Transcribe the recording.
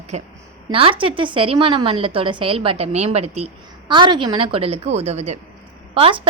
நார்ச்சத்து செரிமான மண்டலத்தோட செயல்பாட்டை மேம்படுத்தி ஆரோக்கியமான குடலுக்கு உதவுது.